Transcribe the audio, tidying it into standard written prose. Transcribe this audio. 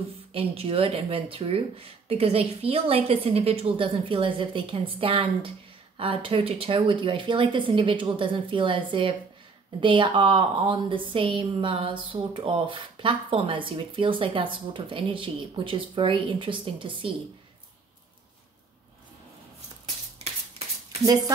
Endured and went through, because I feel like this individual doesn't feel as if they can stand toe to toe with you. I feel like this individual doesn't feel as if they are on the same sort of platform as you. It feels like that sort of energy, which is very interesting to see. There's